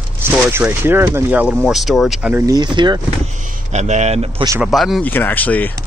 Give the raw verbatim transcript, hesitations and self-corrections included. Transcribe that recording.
Storage right here, and then you got a little more storage underneath here. And then push of a button, you can actually